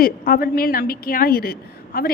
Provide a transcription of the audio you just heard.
அவர் மேல் நம்பிக்கையாயிரு. அவர்.